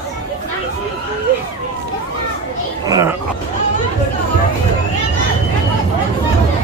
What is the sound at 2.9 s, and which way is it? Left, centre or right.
Speech, centre.